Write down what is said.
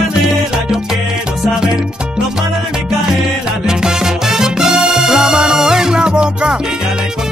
Canela, yo quiero saber los males de Micaela. Le dijo el doctor. La mano en la boca. Y ella le